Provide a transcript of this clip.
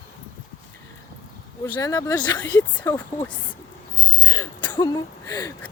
Уже наближається осінь. Тому